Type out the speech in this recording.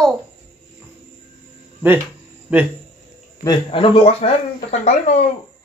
Be, be, be, ano bukas na yan? Tatanggalin o?